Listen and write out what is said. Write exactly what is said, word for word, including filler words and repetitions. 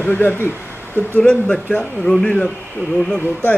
हो जाती तो तुरंत बच्चा रोने लग रोना रोता है।